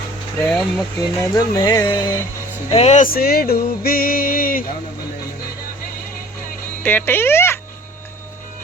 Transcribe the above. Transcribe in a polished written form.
પ્રેમ કી નદ મેં એસી ડૂબી. ટેટી.